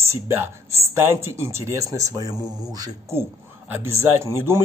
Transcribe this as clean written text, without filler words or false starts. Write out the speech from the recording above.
Себя. Станьте интересны своему мужику. Обязательно. Не думайте.